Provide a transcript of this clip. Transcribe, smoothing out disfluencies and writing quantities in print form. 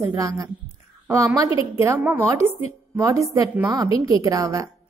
சொல்கிறாங்க. அவள் அம்மா கிட்ட கேட்குறா, அம்மா, what is தட்மா அப்படின்னு கேட்குறா அவ.